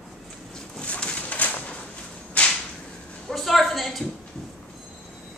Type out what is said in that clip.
We're sorry for the inter.